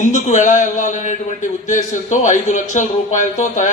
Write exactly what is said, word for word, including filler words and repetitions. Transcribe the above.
ముందుకు ఎలా వెళ్ళాలనేటువంటి ఉద్దేశంతో ఐదు లక్షల రూపాయలతో తయారు.